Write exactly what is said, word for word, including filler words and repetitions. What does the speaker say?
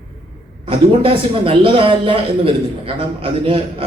അതുകൊണ്ട് ആ സിനിമ നല്ലതല്ല എന്ന് വരുന്നില്ല. കാരണം അതിന്.